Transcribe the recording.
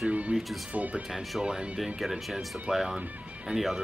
To reach his full potential and didn't get a chance to play on any other.